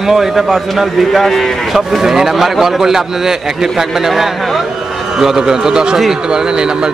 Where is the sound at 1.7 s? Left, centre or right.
Centre.